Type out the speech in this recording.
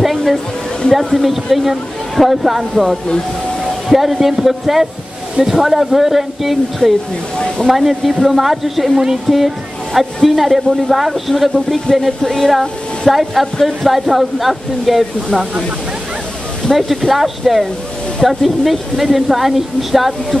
Gefängnis, in das sie mich bringen, voll verantwortlich. Ich werde dem Prozess mit voller Würde entgegentreten und meine diplomatische Immunität als Diener der Bolivarischen Republik Venezuela seit April 2018 geltend machen. Ich möchte klarstellen, dass ich nichts mit den Vereinigten Staaten zu